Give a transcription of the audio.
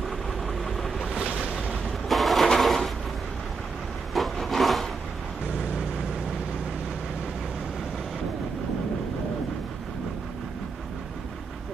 (no speech)